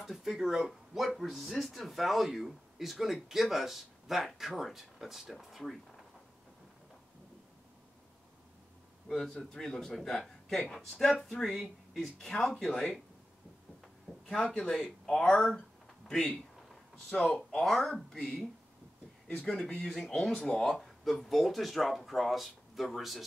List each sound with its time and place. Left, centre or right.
0.0 s speech: centre
9.1 s speech: centre
14.3 s speech: centre
19.2 s speech: left
19.5 s speech: centre